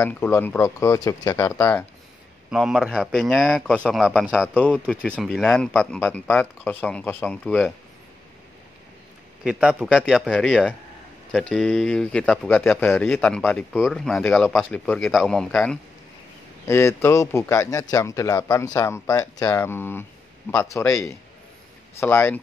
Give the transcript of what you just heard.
Kulon Progo, Yogyakarta. Nomor HP-nya 081 79 444 002. Kita buka tiap hari ya. Jadi kita buka tiap hari tanpa libur. Nanti kalau pas libur kita umumkan. Itu bukanya jam 8 sampai jam 4 sore. Selain